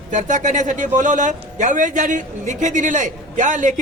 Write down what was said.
चर्चा करण्यासाठी बोलवलं. यावेळी ज्यांनी लेखी दिलेलं आहे त्या लेखी.